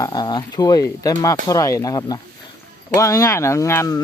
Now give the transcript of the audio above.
ช่วยได้มากเท่าไหร่นะครับนะ ว่าง่ายๆนะงาน